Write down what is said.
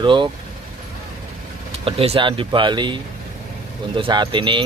Pedesaan di Bali untuk saat ini.